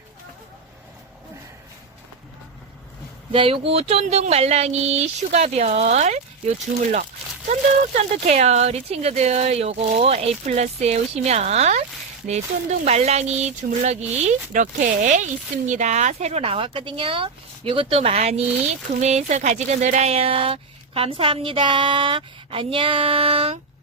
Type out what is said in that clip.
자, 요거 쫀득 말랑이 슈가별 요 주물럭 쫀득쫀득해요. 우리 친구들 요거 A 플러스에 오시면 네, 쫀득 말랑이 주물럭이 이렇게 있습니다. 새로 나왔거든요. 요것도 많이 구매해서 가지고 놀아요. 감사합니다. 안녕.